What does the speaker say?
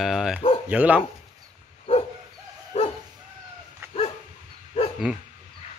Dữ lắm. Ừ.